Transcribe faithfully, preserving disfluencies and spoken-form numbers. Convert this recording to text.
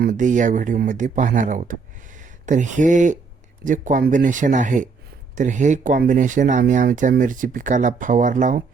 मध्ये या व्हिडिओमध्ये पाहणार आहोत. तर हे जे कॉम्बिनेशन आहे, तर हे कॉम्बिनेशन आम्ही आमच्या मिरची पिकाला फवारला.